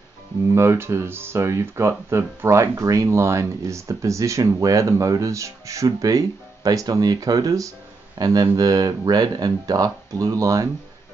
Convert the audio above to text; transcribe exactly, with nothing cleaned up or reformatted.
Motors. So you've got the bright green line is the position where the motors should be based on the encoders, and then the red and dark blue line.